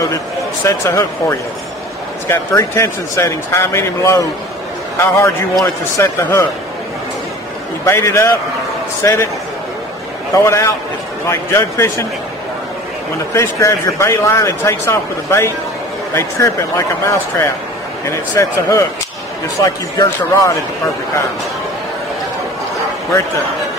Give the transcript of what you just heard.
That sets a hook for you. It's got three tension settings, high, medium, low, how hard you want it to set the hook. You bait it up, set it, throw it out. It's like jug fishing. When the fish grabs your bait line and takes off with the bait, they trip it like a mouse trap, and it sets a hook, just like you've jerked a rod at the perfect time. We're at the